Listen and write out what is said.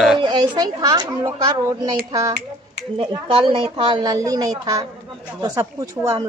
ऐसा ही था, हम लोग का रोड नहीं था, कल नहीं था, नली नहीं था, तो सब कुछ हुआ हम।